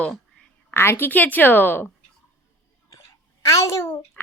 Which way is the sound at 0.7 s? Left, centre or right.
Left.